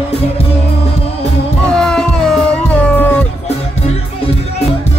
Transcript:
Whoa, whoa, whoa.